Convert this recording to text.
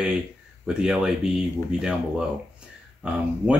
with the LAB will be down below. One